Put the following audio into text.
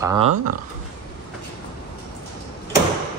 Ah.